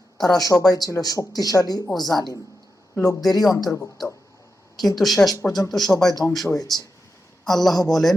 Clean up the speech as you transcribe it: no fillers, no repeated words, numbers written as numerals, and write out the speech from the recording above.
তারা সবাই ছিল শক্তিশালী ও জালিম লোকদেরই অন্তর্ভুক্ত, কিন্তু শেষ পর্যন্ত সবাই ধ্বংস হয়েছে। আল্লাহ বলেন।